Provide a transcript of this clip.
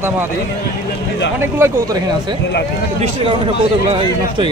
মাদি অনেকগুলো কবুতর এখানে আছে, বৃষ্টির কারণে সব কবুতরগুলো নষ্ট হয়ে।